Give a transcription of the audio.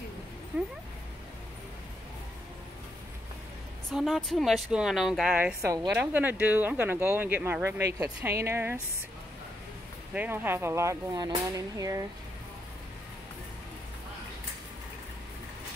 So not too much going on, guys. So what I'm gonna do, I'm gonna go and get my Rubbermaid containers. They don't have a lot going on in here.